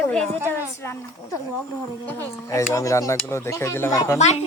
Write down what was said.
Vegetables রান্না করব। এই যে আমি রান্নাগুলো দেখিয়ে দিলাম এখন।